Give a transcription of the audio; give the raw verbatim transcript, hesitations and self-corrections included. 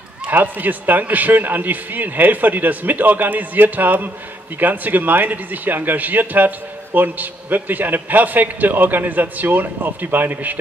Herzliches Dankeschön an die vielen Helfer, die das mitorganisiert haben, die ganze Gemeinde, die sich hier engagiert hat und wirklich eine perfekte Organisation auf die Beine gestellt.